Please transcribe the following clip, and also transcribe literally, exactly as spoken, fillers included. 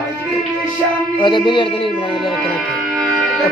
اوہ بلیئرڈ نہیں بناؤندے۔